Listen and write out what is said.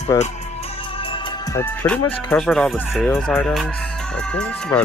But I pretty much covered all the sales items. I think that's about